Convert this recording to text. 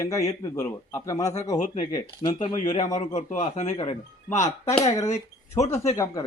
शेंगा येत नाहीत बरोबर, आपल्या मनासारखं होत नाही की नंतर मग युरिया मारून करतो, असं नाही करायचं. मग आत्ता काय करायचं, एक छोटंसं काम करायचं.